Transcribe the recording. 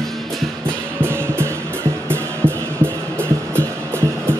(no speech)